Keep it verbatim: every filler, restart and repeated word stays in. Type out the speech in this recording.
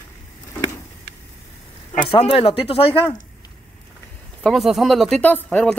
Asando elotitos, ¿ah, hija? Estamos asando elotitos. A ver, voltea.